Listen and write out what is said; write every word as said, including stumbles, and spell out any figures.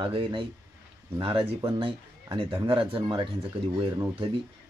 रागही नाही, नाराजी पण नाही आणि धनगरांचं आणि मराठ्यांचं कधी वैर नव्हतं बी.